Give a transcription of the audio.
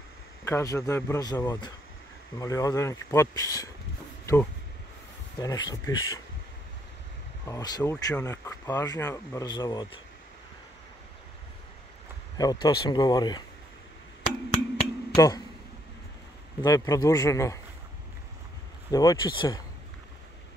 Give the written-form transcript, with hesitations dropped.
Kaže da je brza voda. Ima li ovde neki potpis? Tu. Da nešto piše. Ovo se učio neko. Pažnja, brza voda. Evo, to sam govorio. To. Da je produženo. Devojčice,